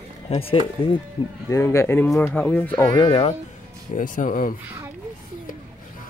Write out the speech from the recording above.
That's it, dude. They don't got any more Hot Wheels. Oh, here they are. Here's some. Have you seen?